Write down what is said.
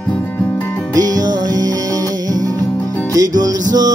بیایی که گلزار.